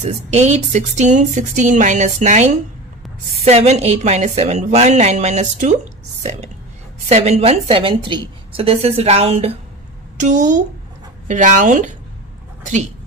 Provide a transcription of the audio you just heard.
This is 8, 16, 16 minus 9, 7, 8 minus 7, 1, 9 minus 2, 7, 7, 1, 7, 3. So this is round 2, round 3.